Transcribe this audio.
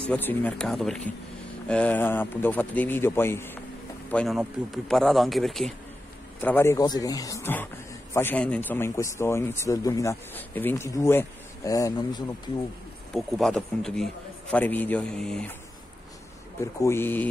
Situazione di mercato, perché appunto ho fatto dei video, poi non ho più parlato, anche perché tra varie cose che sto facendo, insomma, in questo inizio del 2022 non mi sono più occupato appunto di fare video, e per cui.